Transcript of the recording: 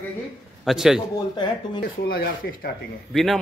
अच्छा जी, इसको बोलते हैं 2 16,000 से स्टार्टिंग है। बिना।